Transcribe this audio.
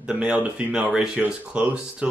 The male to female ratio is close to